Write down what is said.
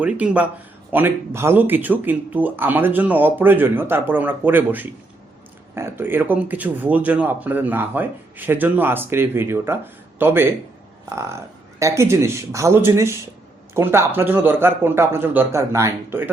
করি, কিংবা অনেক ভালো কিছু কিন্তু আমাদের জন্য অপ্রয়োজনীয়, তারপরে আমরা করে বসি। হ্যাঁ, তো এরকম কিছু ভুল যেন আপনাদের না হয় সেজন্য আজকের এই ভিডিওটা। তবে একই জিনিস, ভালো জিনিস কোনটা আপনার জন্য দরকার, কোনটা আপনার জন্য দরকার নাই, তো এটা।